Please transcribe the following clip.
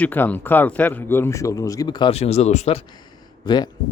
Çıkan Karter görmüş olduğunuz gibi karşınızda dostlar. Ve